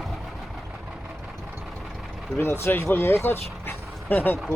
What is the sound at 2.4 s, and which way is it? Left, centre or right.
Speech, left.